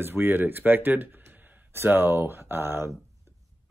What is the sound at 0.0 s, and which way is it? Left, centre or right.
Speech, right.